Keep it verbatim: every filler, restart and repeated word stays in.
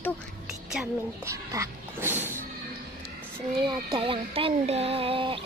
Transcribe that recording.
Tuh dijamin deh bagus. Di sini ada yang pendek.